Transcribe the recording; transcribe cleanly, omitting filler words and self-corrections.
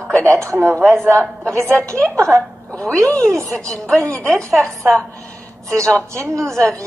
Connaître nos voisins. Vous êtes libre? Oui, c'est une bonne idée de faire ça. C'est gentil de nous inviter.